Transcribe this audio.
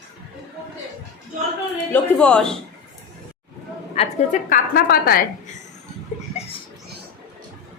লক্ষ্মী বস। আজকে হচ্ছে কাতলা পাতায়।